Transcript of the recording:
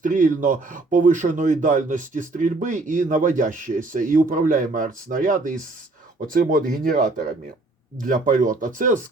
Стрільно повишеної дальності стрільби і наводящиеся, і управляемые артснаряди із оцими от генераторами для польоту. Це